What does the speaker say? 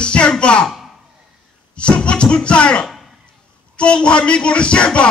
宪法是不存在了，中华民国的宪法。